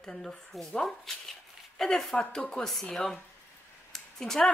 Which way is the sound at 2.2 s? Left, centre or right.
Centre.